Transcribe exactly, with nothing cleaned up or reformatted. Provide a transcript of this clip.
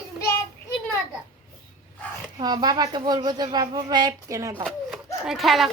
হ্যাঁ, বাবাকে বলবো যে বাবা ব্যাট কিনে দাও, খেলা।